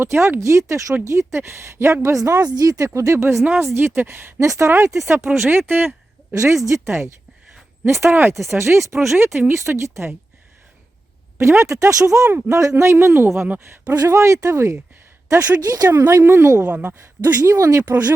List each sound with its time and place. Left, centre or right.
0.0 s a woman's voice: right
3.4 s speech: right
6.3 s a woman's voice: right
11.3 s a woman's voice: right
15.3 s a woman's voice: right
15.9 s a woman's voice: right
16.2 s speech: right
16.6 s speech: right
17.4 s a woman's voice: right